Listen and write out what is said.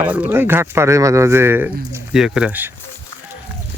আবার ওই ঘাট পার হয়ে মাঝে মাঝে ইয়ে করে আসে।